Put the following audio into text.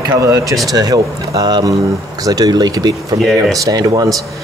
Cover just to help, because they do leak a bit from there, the standard ones.